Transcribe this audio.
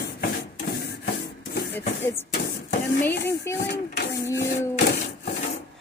It's an amazing feeling when you